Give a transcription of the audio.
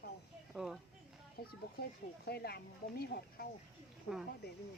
โอ้ เขาสิบ่เคยผูกเคยลำบ่มีหอดเข้าผูกเข้าแบบนี้